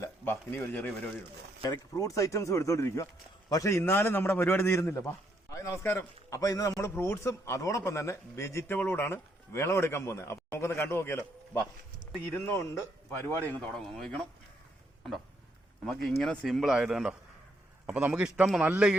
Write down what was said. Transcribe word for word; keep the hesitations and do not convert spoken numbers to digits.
ബാ, ഇനി ഒരു ചെറിയ പരിപാടി ഉണ്ട്. Fruits items എടുത്തോണ്ടിരിക്കുക. പക്ഷേ ഇന്നാലും നമ്മുടെ പരിപാടി തീരുന്നില്ല. ബാ. ഹായ്, നമസ്കാരം. അപ്പൊ ഇന്ന് നമ്മൾ ഫ്രൂട്ട്സും അതോടൊപ്പം തന്നെ വെജിറ്റബിളൂടാണ് വിളവെടുക്കാൻ പോകുന്നത്. അപ്പൊ നമുക്കൊന്ന് കണ്ടു നോക്കിയാലോ? ബാ. ഇരുന്നുകൊണ്ട് പരിപാടി അങ്ങ് തുടങ്ങും. നോക്കണം, കണ്ടോ, നമുക്ക് ഇങ്ങനെ സിമ്പിൾ ആയിട്ട് കണ്ടോ. അപ്പൊ നമുക്ക് ഇഷ്ടം നല്ല.